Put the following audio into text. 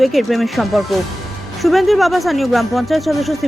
দুয়েকের প্রেমের সম্পর্ক। শুভেন্দুর বাবা স্থানীয় গ্রাম পঞ্চায়েত সদস্য।